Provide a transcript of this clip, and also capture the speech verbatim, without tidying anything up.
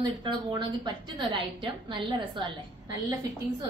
ഇട്ടോണ്ട് പോകണമെങ്കിൽ പറ്റുന്ന ഒരു ഐറ്റം. നല്ല രസമല്ലേ? നല്ല ഫിറ്റിങ്സും.